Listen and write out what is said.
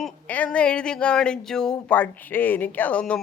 എന്ന് എഴുതി കാണിച്ചു. പക്ഷേ എനിക്കതൊന്നും.